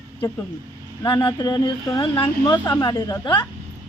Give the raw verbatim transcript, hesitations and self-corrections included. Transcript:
ಚಿಕ್ಕ ನನ್ನ ಹತ್ರ ಏನು ಇಸ್ಕೊಂಡು ನಂಗೆ ಮೋಸ ಮಾಡಿರೋದು.